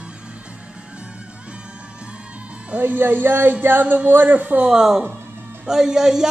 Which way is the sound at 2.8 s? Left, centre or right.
Right.